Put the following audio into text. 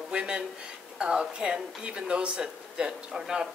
Women can, even those that are not